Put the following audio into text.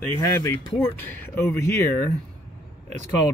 They have a port over here. It's called